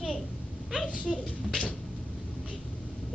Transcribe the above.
She.